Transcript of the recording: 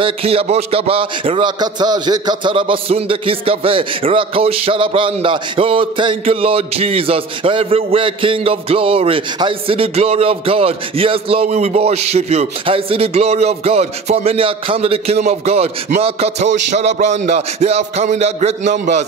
Kia boshkaba rakata jekatarabasunde kiskave rako sharabranda. Oh, thank you, Lord Jesus. Everywhere, King of glory, I see the glory of God. Yes, Lord, we worship you. I see the glory of God. For many are come to the kingdom of God. Makato sharabranda. They have come in their great numbers.